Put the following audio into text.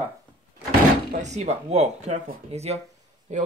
Спасибо. Whoa, careful. Is your